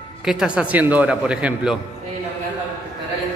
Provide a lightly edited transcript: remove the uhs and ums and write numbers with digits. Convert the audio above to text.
¿Qué estás haciendo ahora, por ejemplo? Estoy elongando los pectorales.